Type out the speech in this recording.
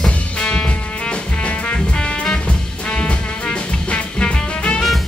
(no speech)